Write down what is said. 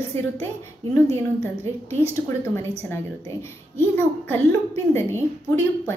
ಇರುತ್ತೆ. ಇನ್ನೊಂದು ಏನು ಅಂತಂದರೆ ಟೇಸ್ಟ್ ಕೂಡ ತುಂಬಾ ಚೆನ್ನಾಗಿರುತ್ತೆ. ಈ ನಾವು ಕಲ್ಲುಪ್ಪಿಂದನೇ ಪುಡಿ ಉಪ್ಪನ್ನು.